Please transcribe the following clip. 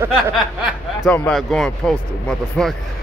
Talking about going postal, motherfucker.